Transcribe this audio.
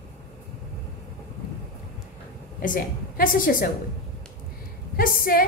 زين، هسه شو أسوي؟ هسه.